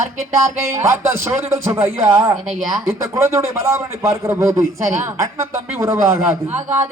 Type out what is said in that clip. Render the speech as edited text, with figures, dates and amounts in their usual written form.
பார்க்கின்றார்கள். பார்த்தா சோதிடர் சொல்ற, ஐயா, என்னய்யா? இந்த குழந்தையுடைய பலாபலனை பார்க்கிற போது சரி. அண்ணன் தம்பி உறவாகாது.